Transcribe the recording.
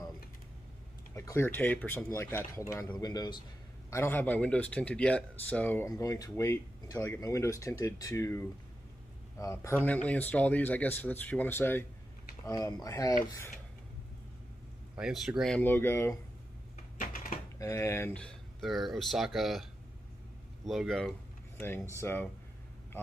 like clear tape or something like that to hold it onto the windows. I don't have my windows tinted yet, so I'm going to wait until I get my windows tinted to permanently install these, I guess if that's what you want to say. I have my Instagram logo and their Osaka logo thing, so.